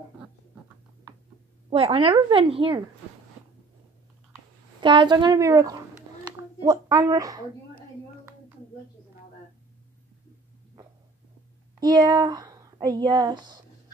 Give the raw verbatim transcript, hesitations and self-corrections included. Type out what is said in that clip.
Wait, I never been here. Guys, I'm gonna be recording. What I'm. Re- Or do you want, uh, you want to learn some glitches and all that? Yeah. Uh, yes.